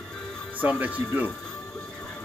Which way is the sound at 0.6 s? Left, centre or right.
Right.